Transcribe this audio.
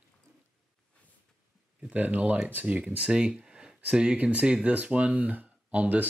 Get that in the light so you can see. So you can see this one on this